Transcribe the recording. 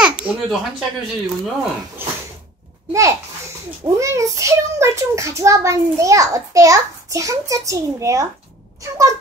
오늘도 한자 교실이군요. 네, 오늘은 새로운 걸 좀 가져와 봤는데요. 어때요? 제 한자책인데요. 한 권.